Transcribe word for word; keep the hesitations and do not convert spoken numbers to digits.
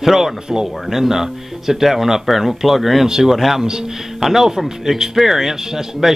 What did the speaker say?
Throw it in the floor, and then uh, sit that one up there, and we'll plug her in and see what happens. I know from experience, that's basically.